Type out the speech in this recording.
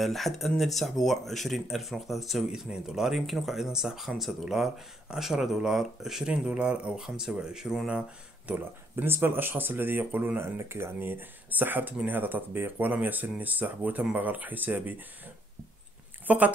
الحد الأدنى للسحب هو 20,000 نقطة تساوي 2 دولار. يمكنك أيضا سحب 5 دولار، 10 دولار، 20 دولار أو 25 دولار. بالنسبة للأشخاص الذين يقولون أنك يعني سحبت من هذا التطبيق ولم يصلني السحب وتم غلق حسابي، فقط.